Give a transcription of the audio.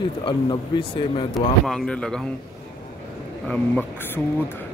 अल-नबवी से मैं दुआ मांगने लगा हूँ। मकसूद।